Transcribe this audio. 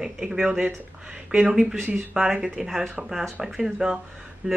Ik wil dit. Ik weet nog niet precies waar ik het in huis ga plaatsen, maar ik vind het wel leuk.